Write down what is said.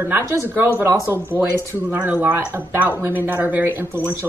Not just girls, but also boys to learn a lot about women that are very influential.